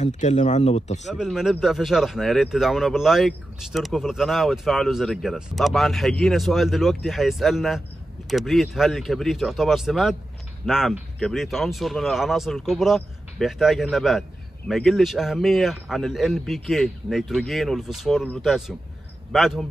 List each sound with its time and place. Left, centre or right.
0.0 s speech: left
1.1 s speech: centre